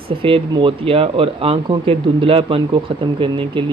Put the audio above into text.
सफ़ेद मोतिया और आंखों के धुंधलापन को ख़त्म करने के लिए।